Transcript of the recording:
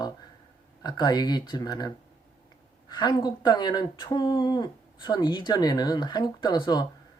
아까 얘기했지만은 한국당에는 총선 이전에는 한국당에서